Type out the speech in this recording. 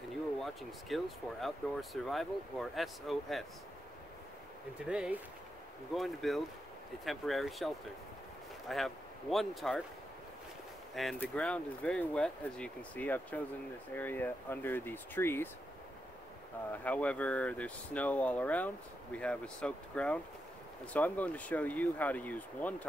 And you are watching Skills for Outdoor Survival, or SOS. And today, I'm going to build a temporary shelter. I have one tarp, and the ground is very wet, as you can see. I've chosen this area under these trees. However, there's snow all around. We have a soaked ground. And so I'm going to show you how to use one tarp.